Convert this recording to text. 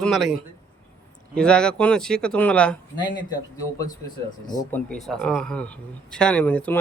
तुम्हाला ही जागा कोणाची आहे का तुम्हाला? नाही, त्यात ओपन स्पेस आहे असं. Open space. हां हां हां छान आहे म्हणजे तुम्हाला.